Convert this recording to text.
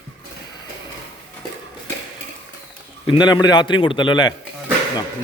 ഇന്നലെ നമ്മൾ രാത്രിയും കൊടുത്തല്ലോ അല്ലേ? ആ.